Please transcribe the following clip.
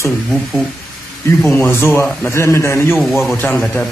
Bupu yupo Mwazoa, na tena mimi nataka nijue wako Tanga.